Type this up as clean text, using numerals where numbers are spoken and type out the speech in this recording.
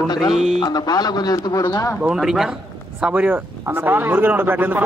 அந்த பாலை கொஞ்சம் எடுத்து போடுங்க. பவுண்டரிங்க. சபரி முருகனோட பேட்லேருந்து.